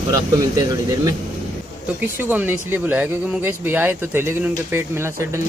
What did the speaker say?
और आपको मिलते हैं थोड़ी देर में। तो किसी को हमने इसलिए बुलाया क्योंकि मुकेश भैया आए तो थे, लेकिन उनके पेट में ना सडनली।